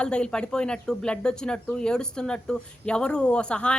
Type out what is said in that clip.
తగిలి పడిపోయినట్టు, బ్లడ్ వచ్చినట్టు, ఏడుస్తున్నట్టు, ఎవరు సహాయం.